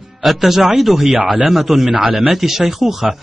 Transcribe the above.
التجاعيد هي علامة من علامات الشيخوخة.